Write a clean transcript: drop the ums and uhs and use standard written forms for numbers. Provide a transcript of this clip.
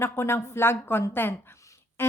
Ako ng flag content.